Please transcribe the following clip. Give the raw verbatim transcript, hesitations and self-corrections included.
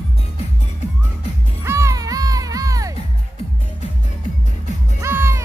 Hey, hey, hey! Hey!